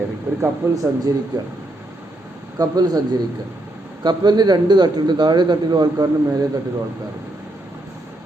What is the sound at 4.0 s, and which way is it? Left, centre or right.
A man's voice, right.